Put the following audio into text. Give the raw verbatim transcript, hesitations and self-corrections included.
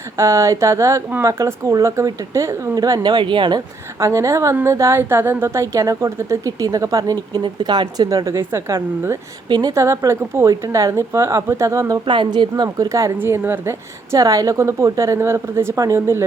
ഇത്താത്ത മക്കളെ സ്കൂളിലൊക്കെ വിട്ടിട്ട് ഇങ്ങോട്ട് വന്ന വഴിയാണ്. അങ്ങനെ വന്ന് ഇതാ ഇത്താത്ത എന്തോ തയ്ക്കാനൊക്കെ കൊടുത്തിട്ട് കിട്ടിയെന്നൊക്കെ പറഞ്ഞ് എനിക്കിങ്ങനെ എടുത്ത് കാണിച്ചു തന്നുണ്ട് ഗൈസ് കാണുന്നത്. പിന്നെ ഇത്താത്ത അപ്പോഴേക്കും പോയിട്ടുണ്ടായിരുന്നു. ഇപ്പോൾ അപ്പോൾ ഇത്താത്ത വന്നപ്പോൾ പ്ലാൻ ചെയ്ത് നമുക്കൊരു കാര്യം ചെയ്യാമെന്ന് വെറുതെ ചെറായിലൊക്കെ ഒന്ന് പോയിട്ട് വരാമെന്ന് വേറെ പ്രത്യേകിച്ച് പണിയൊന്നുമില്ല.